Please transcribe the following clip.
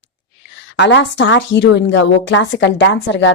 అలా star heroine గా, ఓ classical dancer గా